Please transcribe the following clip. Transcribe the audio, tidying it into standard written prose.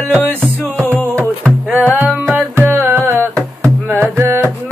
السود، يا مدد مدد.